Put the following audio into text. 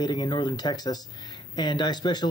In northern Texas, and I specialize.